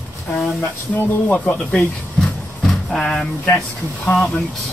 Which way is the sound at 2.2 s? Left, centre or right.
Centre.